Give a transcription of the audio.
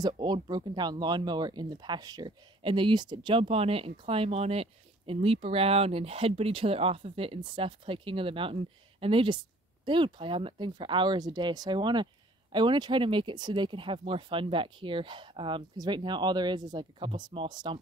There's an old broken down lawnmower in the pasture, and they used to jump on it and climb on it and leap around and headbutt each other off of it and stuff, play King of the Mountain. And they would play on that thing for hours a day. So I want to try to make it so they can have more fun back here, because right now all there is is like a couple small stumps.